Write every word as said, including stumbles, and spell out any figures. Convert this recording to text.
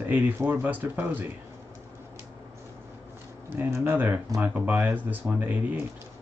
eighty-four, Buster Posey. And another Michael Baez, this one to eighty-eight.